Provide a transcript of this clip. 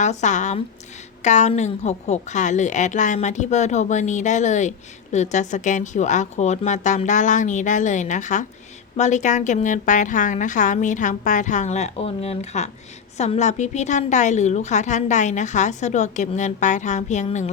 093 9166 ค่ะ หรือแอดไลน์มาที่เบอร์โทรเบอร์นี้ได้เลย หรือจะสแกน QR code มาตามด้านล่างนี้ได้เลยนะคะ บริการเก็บเงินปลายทางนะคะ มีทั้งปลายทางและโอนเงินค่ะสำหรับพี่ๆท่านใดหรือลูกค้าท่านใดนะคะ สะดวกเก็บเงินปลายทางเพียง